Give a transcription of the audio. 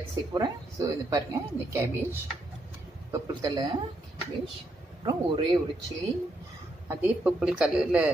செய்ய போகிறேன். ஸோ இது பாருங்கள், இந்த cabbage, purple colour cabbage, அப்புறம் ஒரே ஒரு சில்லி, அதே பர்பிள் கலரில்.